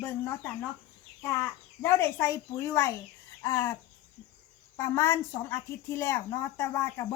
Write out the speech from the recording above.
บิ่งเนาะจ้ะเนาะกะเย้าได้ใส่ปุ๋ยไว้ ประมาณ2อาทิตย์ที่แล้วเนาะแต่ว่าก็